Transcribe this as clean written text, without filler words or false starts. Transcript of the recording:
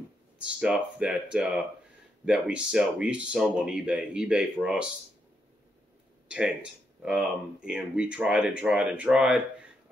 Stuff that we sell. We used to sell them on eBay. eBay for us tanked. And we tried and tried and tried.